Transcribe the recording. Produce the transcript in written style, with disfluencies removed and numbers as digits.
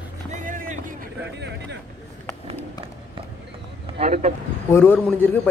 ஒரு ஓவர் முடிஞ்சிருக்கு.